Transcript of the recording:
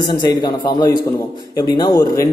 சைடுக்கான formula use பண்ணுவோம். எப்படின்னா ஒரு ரெண்டு